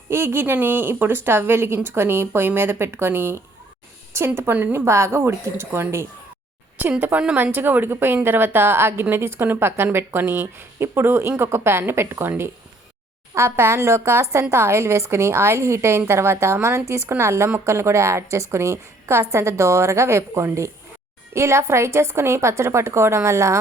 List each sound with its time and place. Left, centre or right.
0.1 s a woman's voice: right
7.3 s a woman's voice: right
13.3 s a woman's voice: right